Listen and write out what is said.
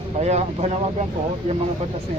Kaya ang panawagan ko, yung mga batas na